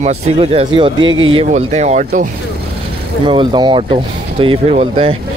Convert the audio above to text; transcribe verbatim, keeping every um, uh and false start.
मस्ती कुछ ऐसी होती है कि ये बोलते हैं ऑटो, मैं बोलता हूँ ऑटो, तो ये फिर बोलते हैं।